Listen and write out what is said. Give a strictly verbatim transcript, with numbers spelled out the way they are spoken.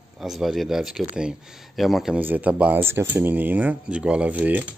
As variedades que eu tenho. É uma camiseta básica feminina, de gola V.